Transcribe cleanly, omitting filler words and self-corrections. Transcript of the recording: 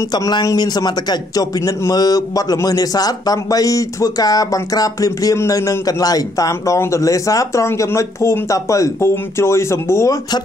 កម្លាំងមានសមត្ថកិច្ចចុះពិនិត្យមើលបទល្មើសនេសាទដើម្បីធ្វើការបង្ក្រាបភ្លាមៗនៅនឹងកន្លែងតាមដងទន្លេសាបត្រង់ចំណុចភូមិតាពៅភូមិជ្រោយសម្បួរស្ថិត។